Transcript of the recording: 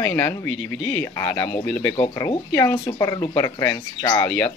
Mainan, widih widih, ada mobil beko keruk yang super duper keren sekali ya.